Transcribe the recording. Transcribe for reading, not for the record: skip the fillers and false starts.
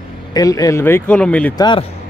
El vehículo militar.